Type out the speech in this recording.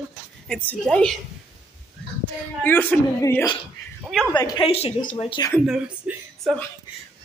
And today, we were filming the video. We on vacation, just to let y'all know. So.